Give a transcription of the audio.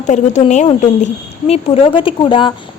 పెరుగుతూనే ఉంటుంది. మీ పురోగతి కూడా.